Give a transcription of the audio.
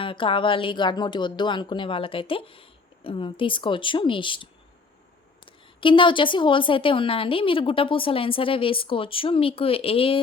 కావాలి, God motive వద్దు అనుకునే వాళ్ళకైతే తీసుకోవచ్చు, మీ ఇష్టం. కింద వచ్చేసి హోల్స్ అయితే ఉన్నాయండి. మీరు గుట్టపూసలు అయినా సరే వేసుకోవచ్చు. మీకు ఏ